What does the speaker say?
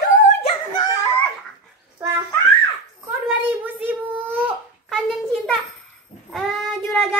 Jangan. Lah, kok 2000 sih, Bu? Kan yang cinta juragan.